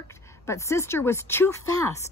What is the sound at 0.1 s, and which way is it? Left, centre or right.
Speech, centre.